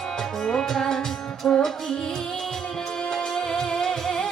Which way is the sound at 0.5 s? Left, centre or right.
Centre.